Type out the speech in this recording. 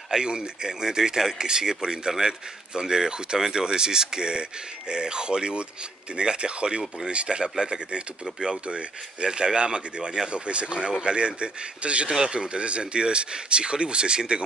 Hay una entrevista que sigue por internet donde justamente vos decís que Hollywood, te negaste a Hollywood porque necesitas la plata, que tenés tu propio auto de alta gama, que te bañás dos veces con agua caliente. Entonces yo tengo dos preguntas. En ese sentido es, si Hollywood se siente como